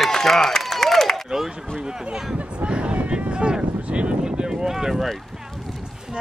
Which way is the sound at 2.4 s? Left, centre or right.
Right.